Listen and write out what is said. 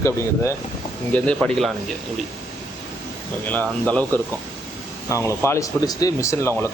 அப்படிங்கிறத இங்கேருந்தே படிக்கலாம் நீங்கள் இப்படி, ஓகேங்களா? அந்த அளவுக்கு இருக்கும். நான் உங்களை பாலிஷ் பிடிச்சிட்டு மிஷினில் உங்களை.